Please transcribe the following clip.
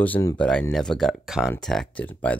But I never got contacted by